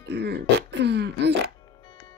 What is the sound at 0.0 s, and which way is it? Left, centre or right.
Throat clearing, right.